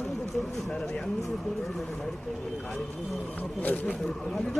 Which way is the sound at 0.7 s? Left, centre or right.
Centre.